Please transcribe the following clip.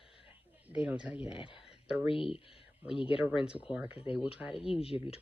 They don't tell you that. Three, when you get a rental car, because they will try to use you if you're